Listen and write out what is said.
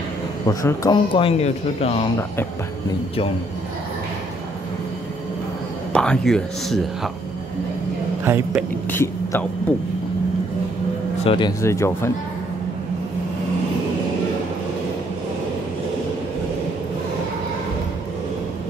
我是钢管列车长的809。8月4号，台北铁道部，12点49分。